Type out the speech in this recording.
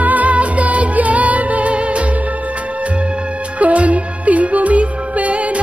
Te lleves contigo mis penas.